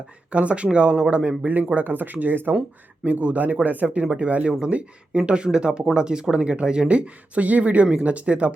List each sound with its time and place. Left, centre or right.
0.3 s speech: right
3.0 s speech: right